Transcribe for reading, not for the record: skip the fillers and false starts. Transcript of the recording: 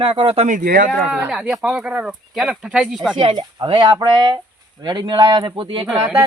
ના કરો તમે, યાદ રાખો. અલ્યા, આજે પાવર કરારો. ક્યારેક ઠઠાઈ જઈશ પાછી. હવે આપણે રેડી મેળાયો છે, પોતે એકલા હતા.